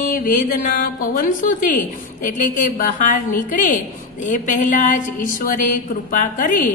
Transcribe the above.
વેદના પવન સુધી, એટલે કે બહાર નીકળે એ પહેલા જ ઈશ્વરે કૃપા કરી.